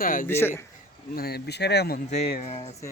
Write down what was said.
যে মানে বিষয়টা এমন যে।